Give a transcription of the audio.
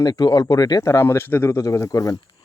একটু অল্প রেটে, তারা আমাদের সাথে দ্রুত যোগাযোগ করবেন।